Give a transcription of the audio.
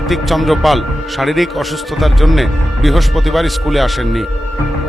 কার্তিক চন্দ্র পাল শারীরিক অসুস্থতার জন্য বৃহস্পতিবার স্কুলে আসেননি।